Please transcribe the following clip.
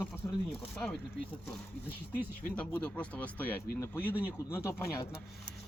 Посередині поставити на 50 соток. І за 6 тисяч він там буде просто у вас стояти. Він не поїде нікуди, ну то понятно.